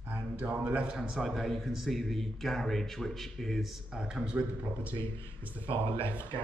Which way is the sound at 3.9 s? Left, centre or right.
Right.